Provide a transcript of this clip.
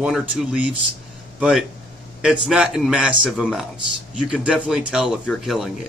One or two leaves, but it's not in massive amounts. You can definitely tell if you're killing it.